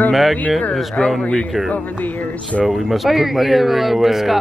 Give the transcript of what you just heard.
Magnet has grown weaker over the years. So we must put my earring away.